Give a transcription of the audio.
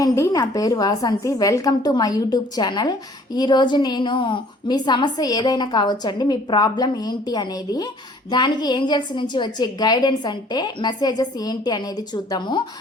అండి, నా పేరు Vasanthi. Welcome to my YouTube channel. ఈరోజు నేను మీ సమస్య ఏదైనా కావచ్చండి, మీ ప్రాబ్లం ఏంటి అనేది, దానికి ఏంజల్స్ నుంచి వచ్చే గైడెన్స్ అంటే మెసేజెస్ ఏంటి అనేది చూద్దాము.